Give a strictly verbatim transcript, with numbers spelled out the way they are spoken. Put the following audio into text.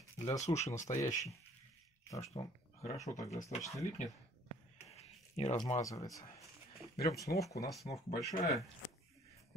Для суши настоящий. Так что он хорошо так достаточно липнет и размазывается. Берем циновку, у нас циновка большая.